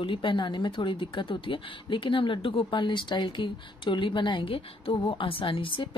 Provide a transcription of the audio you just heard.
चोली पहनाने में थोड़ी दिक्कत होती है, लेकिन हम लड्डू गोपाल स्टाइल की चोली बनाएंगे तो वो आसानी से।